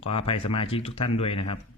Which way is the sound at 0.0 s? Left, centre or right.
Centre.